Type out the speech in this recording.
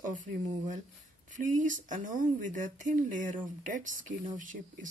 Of removal, fleece along with a thin layer of dead skin of sheep is.